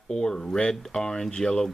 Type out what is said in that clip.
Order: red, orange, yellow,